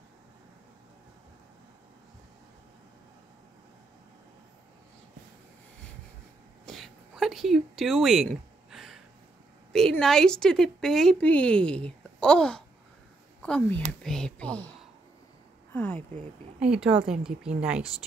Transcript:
What are you doing? Be nice to the baby. Oh, come here, baby. Oh. Hi, baby. I told him to be nice to.